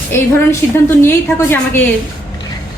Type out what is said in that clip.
এই ধরনের সিদ্ধান্ত নিয়েই থাকো যে আমাকে।